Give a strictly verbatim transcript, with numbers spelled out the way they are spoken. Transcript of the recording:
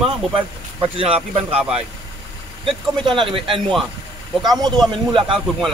Mo pas pas dans la pas de travail. Peut-être combien de temps arrivé un mois. Bon, quand on doit amener la carte moi.